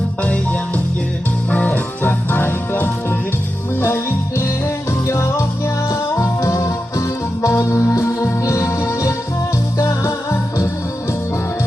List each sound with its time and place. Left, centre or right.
1.5 s music: left